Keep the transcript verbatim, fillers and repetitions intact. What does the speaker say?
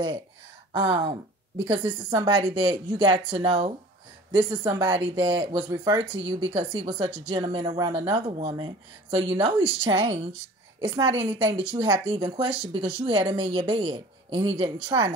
That. Um, because this is somebody that you got to know. This is somebody that was referred to you because he was such a gentleman around another woman. So you know he's changed. It's not anything that you have to even question because you had him in your bed and he didn't try nothing.